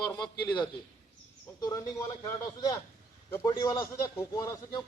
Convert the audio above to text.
Warm up केली जाते. मग तो रनिंगवाला खेळाडू असू द्या, कबड्डीवाला असू द्या, खो खोवाला असू किंवा.